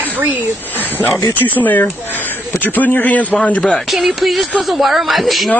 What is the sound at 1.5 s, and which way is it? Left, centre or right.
Speech, left.